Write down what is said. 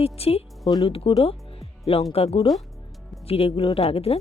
দিচ্ছি হলুদ গুঁড়ো, লঙ্কা গুঁড়ো, জিরে গুঁড়োটা আগে দিলাম।